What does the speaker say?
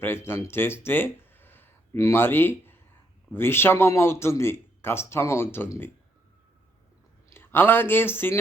ప్రయత్నం చేస్తే మరి విషమమవుతుంది, కష్టమవుతుంది. అలాగే సినిమా.